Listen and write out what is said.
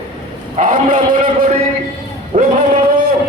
আমরা মনে করি প্রথমত।